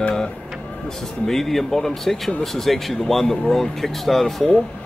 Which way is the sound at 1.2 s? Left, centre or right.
Centre.